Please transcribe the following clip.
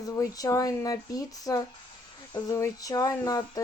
Звичайна піца, звичайна.